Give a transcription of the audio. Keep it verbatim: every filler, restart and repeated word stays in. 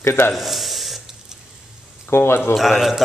¿Qué tal? ¿Cómo va todo por ahí? Está, está.